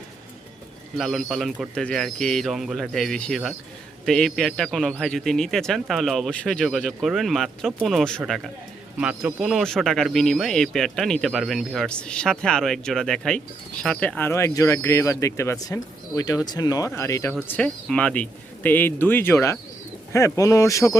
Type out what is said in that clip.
লালন পালন করতে যে আর কি এই রঙগুলো দেয় বেশিরভাগ। তো এই পেয়ারটা কোনো ভাই যদি নিতে চান তাহলে অবশ্যই যোগাযোগ করবেন, মাত্র 1500 টাকা। মাত্র 1500 টাকার বিনিময়ে এই পেয়ারটা নিতে পারবেন ভিউয়ার্স। সাথে আরও এক জোড়া দেখাই। সাথে আরও এক জোড়া গ্রেবার দেখতে পাচ্ছেন, ওইটা হচ্ছে নর আর এটা হচ্ছে মাদি। তো এই দুই জোড়া, হ্যাঁ, 1500।